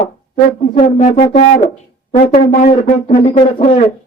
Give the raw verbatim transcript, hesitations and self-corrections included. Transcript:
চব্বিশের ম্যাসাকার কত মায়ের বুক খালি করেছে।